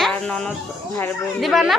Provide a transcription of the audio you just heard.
আর ননদ ভাইয়ের বোন। দিবা না?